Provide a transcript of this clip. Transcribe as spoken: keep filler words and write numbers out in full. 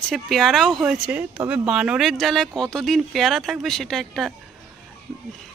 পেয়ারাও হয়েছে, তবে বানরের জ্বালায় কতদিন পেয়ারা থাকবে সেটা একটা।